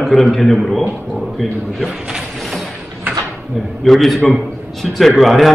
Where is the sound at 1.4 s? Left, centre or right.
Centre.